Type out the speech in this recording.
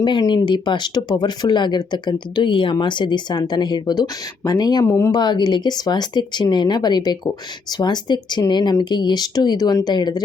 ನಿಂಬೆಹಣ್ಣಿನ ದೀಪ ಅಷ್ಟು ಪವರ್ಫುಲ್ ಆಗಿರ್ತಕ್ಕಂಥದ್ದು ಈ ಅಮಾಸೆ ದಿವಸ ಅಂತಲೇ ಹೇಳ್ಬೋದು. ಮನೆಯ ಮುಂಬಾಗಿಲಿಗೆ ಸ್ವಾಸ್ತಿಕ್ ಚಿಹ್ನೆಯನ್ನು ಬರಿಬೇಕು. ಸ್ವಾಸ್ತಿಕ್ ಚಿಹ್ನೆ ನಮಗೆ ಎಷ್ಟು ಇದು ಅಂತ ಹೇಳಿದ್ರೆ.